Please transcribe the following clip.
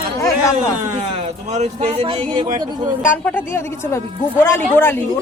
তোমার ওই স্টেজে নিয়ে গিয়ে কয়েকটা ছবি। ডান পাটা দিয়ে ওদিকে চলে যাবি। গোড়ালি গোড়ালি।